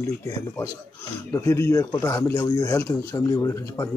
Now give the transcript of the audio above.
त्यो हेर्नुपर्छ। र फेरि यो एकपल्ट हामीले अब यो Health and Family Welfare Department।